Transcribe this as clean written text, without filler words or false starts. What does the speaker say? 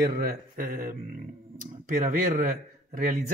Per aver realizzato.